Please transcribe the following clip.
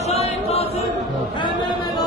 Şah Kasım.